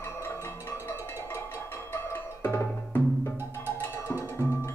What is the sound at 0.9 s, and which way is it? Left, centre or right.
Percussion, left.